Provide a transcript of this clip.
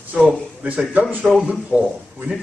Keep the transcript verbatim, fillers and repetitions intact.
So they say gun show loophole. We need